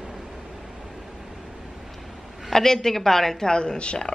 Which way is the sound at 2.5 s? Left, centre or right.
Centre.